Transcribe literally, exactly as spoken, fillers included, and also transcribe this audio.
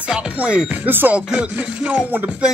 Stop playing. It's all good, Nick. You don't want them things.